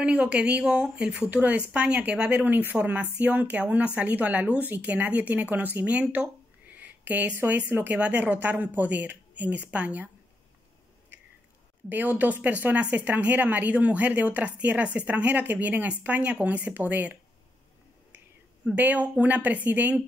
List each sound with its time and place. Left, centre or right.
0.0 s a woman's voice: centre
11.9 s a woman's voice: right
18.8 s a woman's voice: centre